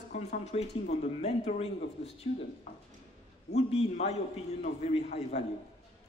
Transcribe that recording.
Concentrating on the mentoring of the student would be, in my opinion, of very high value.